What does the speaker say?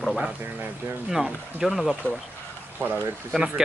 Probar. No, yo no los voy a probar. Para ver si Apenas.